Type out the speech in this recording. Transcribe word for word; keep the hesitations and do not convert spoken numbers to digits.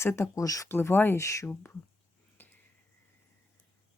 Це також впливає, щоб.